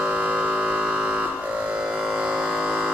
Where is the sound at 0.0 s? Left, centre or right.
Right.